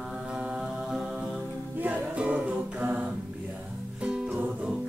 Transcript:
Cambia, todo cambia, todo.